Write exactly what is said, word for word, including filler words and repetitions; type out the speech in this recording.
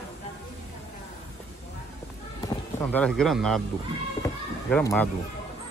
Sandálias Granado. Gramado.